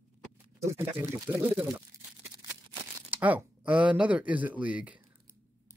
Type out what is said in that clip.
Oh, another Izzet League.